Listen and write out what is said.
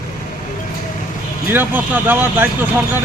নিরাপত্তা দেওয়ার দায়িত্ব সরকারের।